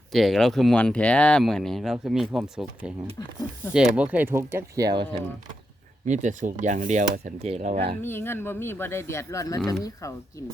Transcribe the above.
เจ๊เราคือมวนแท้มื้อนี้เราคือมีความสุขแท้เจ๊บ่เคยทุกข์จักเที่ยวว่าซั่นมีแต่สุขอย่างเดียวว่าซั่นเจ๊เราว่า เงินมีเงินบ่มีบ่ได้เดือดร้อนมันจะมีข้าวกิน